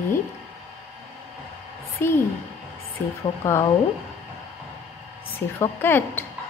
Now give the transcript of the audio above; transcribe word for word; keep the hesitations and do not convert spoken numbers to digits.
C. C for cow. C for cat.